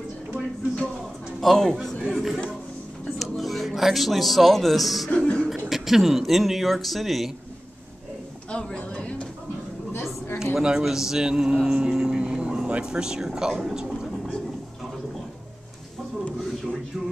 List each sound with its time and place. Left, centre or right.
1.4 s a man's voice: centre
2.0 s speech: centre
5.1 s cough: centre
5.7 s speech: centre
8.7 s a sound: left
10.4 s a man's voice: centre